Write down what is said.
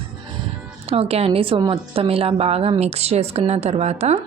Okay అండి, so మొత్తం ఇలా బాగా మిక్స్ చేసుకున్న తర్వాత.